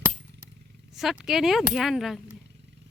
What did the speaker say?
સટકે ને ધ્યાન રાખજે.